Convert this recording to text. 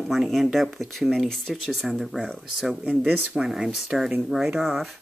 Want to end up with too many stitches on the row. So in this one, I'm starting right off.